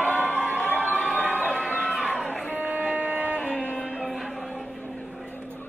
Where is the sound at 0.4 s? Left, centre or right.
Left.